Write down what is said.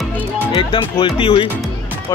एकदम खोलती हुई। और